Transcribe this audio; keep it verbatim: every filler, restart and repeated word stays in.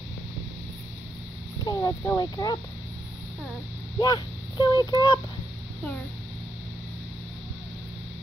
Okay, let's go wake her up. Uh. Yeah, let's go wake her up. Yeah.